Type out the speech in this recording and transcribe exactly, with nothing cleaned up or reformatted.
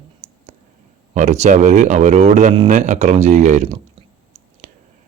മറിച്ച് അവർ അവരോട് തന്നെ അക്രമം ചെയ്യുകയായിരുന്നു.